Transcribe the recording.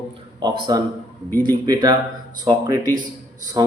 Option B লিখবে এটা, Socrates.